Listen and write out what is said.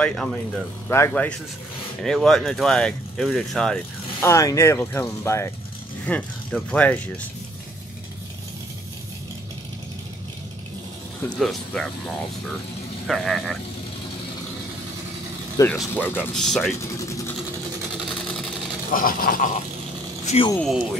I mean the drag races, and it wasn't a drag. It was exciting. I ain't never coming back. The precious. Listen to that monster. They just woke up Satan. Fuel.